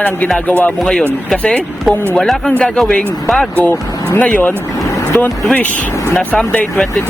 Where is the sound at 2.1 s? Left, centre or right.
Centre.